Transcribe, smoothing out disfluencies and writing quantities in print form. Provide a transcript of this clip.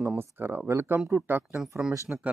ನಮಸ್ಕಾರ. Welcome to Talk Information.